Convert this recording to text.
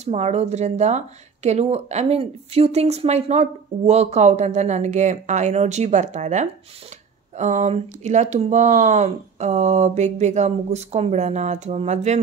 ಮಾಡೋದ್ರಿಂದ ಕೆಲವು, I mean, few things might not work out ಅಂತ ನನಗೆ ಆ ಎನರ್ಜಿ ಬರ್ತಾ ಇದೆ. ಇಲ್ಲ ತುಂಬ ಬೇಗ ಬೇಗ ಮುಗಿಸ್ಕೊಂಬಿಡೋಣ ಅಥವಾ ಮದುವೆ.